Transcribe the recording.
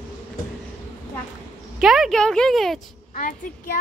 Gel gölge geç. Artık.